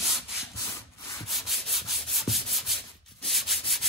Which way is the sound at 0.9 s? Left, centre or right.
Centre.